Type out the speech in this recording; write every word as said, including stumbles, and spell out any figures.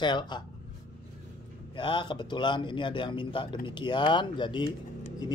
Sel A. Ya, kebetulan ini ada yang minta demikian, jadi ini.